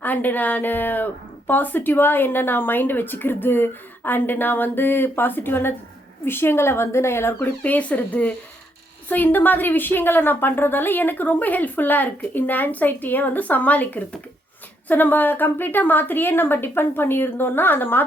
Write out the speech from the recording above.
And நான் பாசிட்டிவாக என்ன நான் மைண்டு வச்சுக்கிறது, அண்டு நான் வந்து பாசிட்டிவான விஷயங்களை வந்து நான் எல்லாருக்கூடயும் பேசுகிறது. ஸோ இந்த மாதிரி விஷயங்களை நான் பண்ணுறதால எனக்கு ரொம்ப ஹெல்ப்ஃபுல்லாக இருக்குது இந்த ஆன்சைட்டியை வந்து சமாளிக்கிறதுக்கு. ஸோ நம்ம கம்ப்ளீட்டாக மாத்திரையே நம்ம டிபெண்ட் பண்ணியிருந்தோம்னா அந்த.